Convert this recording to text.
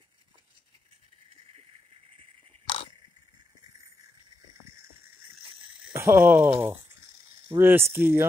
Oh, risky